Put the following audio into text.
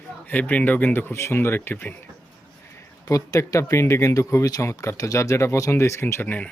এই প্রিন্টটাও কিন্তু খুব সুন্দর একটি প্রিন্ট। প্রত্যেকটা প্রিন্টই কিন্তু খুবই চমৎকার। তো যার যেটা পছন্দ স্ক্রিনশট নিয়ে নেন।